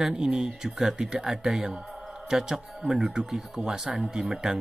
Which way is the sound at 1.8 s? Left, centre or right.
Centre.